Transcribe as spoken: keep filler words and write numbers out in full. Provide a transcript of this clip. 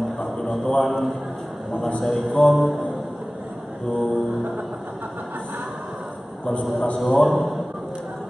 Pak Binotoan Mama Serikot tu konsultasi.